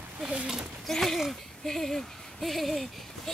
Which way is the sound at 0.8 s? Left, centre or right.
Centre.